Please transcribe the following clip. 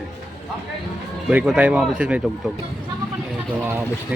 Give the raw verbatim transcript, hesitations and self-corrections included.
Balik ko tayo mga business, may tugtog. Ito mga business.